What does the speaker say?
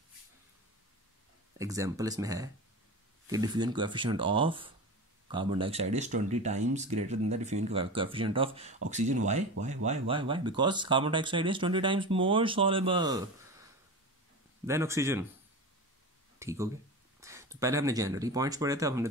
Example इसमें है कि diffusion coefficient of carbon dioxide is 20 times greater than the diffusion coefficient of oxygen. Why? Why? Why? Why? Why? Because carbon dioxide is 20 times more soluble than oxygen. ठीक हो गया। तो पहले हमने generally points पढ़े थे, अब हमने।